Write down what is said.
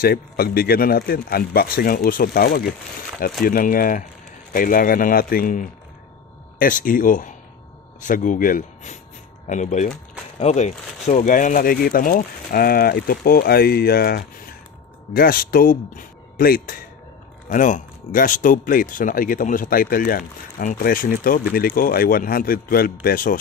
Pagbigyan na natin, unboxing ang uso tawag eh. At yun ang kailangan ng ating SEO sa Google. Ano ba yun? Okay, so gaya ng nakikita mo, ito po ay gas stove plate. Ano? Gas stove plate. So nakikita mo na sa title yan. Ang presyo nito, binili ko ay 112 pesos.